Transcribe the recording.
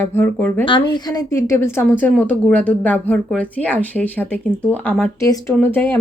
ব্যবহার করবেন। আমি এখানে 3 টেবিল চামচের মতো গুঁড়া দুধ ব্যবহার করেছি, আর সেই সাথে কিন্তু আমার টেস্ট অনুযায়ী।